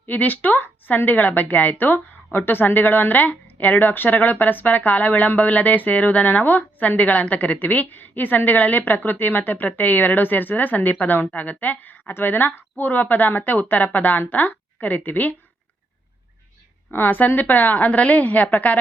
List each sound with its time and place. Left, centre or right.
0.0 s a woman's voice: left
16.9 s a woman's voice: left